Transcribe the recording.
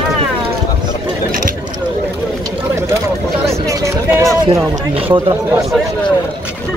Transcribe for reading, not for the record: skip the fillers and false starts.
سير محمد. خذ.